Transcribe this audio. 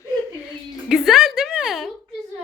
Güzel değil mi? Çok güzel.